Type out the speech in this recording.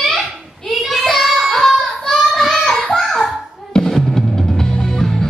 いけ。